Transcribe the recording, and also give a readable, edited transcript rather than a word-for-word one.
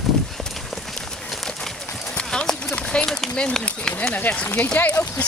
Hans, ik moet op een gegeven moment die menroute in, hè, naar rechts. Want jij ook.